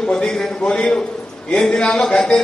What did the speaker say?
కొద్దిగా 2 గోళీలు, ఏం తినాలో గంతే.